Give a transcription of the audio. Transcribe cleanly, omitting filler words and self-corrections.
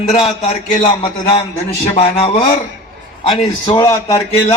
15 तारखेला मतदान धनुष्यबाणावर आणि 16 तारखेला.